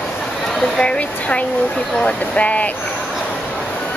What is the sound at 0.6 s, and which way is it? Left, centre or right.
Speech, centre.